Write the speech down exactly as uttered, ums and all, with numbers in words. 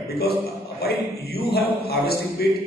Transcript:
Because while you have harvesting pit.